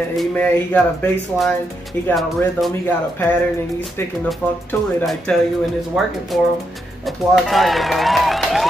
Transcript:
He got a baseline, he got a rhythm, he got a pattern, and he's sticking the fuck to it, I tell you, and it's working for him. Applaud Tyga, bro.